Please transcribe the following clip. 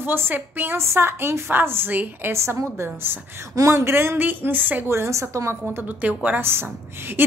Você pensa em fazer essa mudança, uma grande insegurança toma conta do teu coração. E